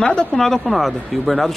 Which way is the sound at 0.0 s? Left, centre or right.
Left.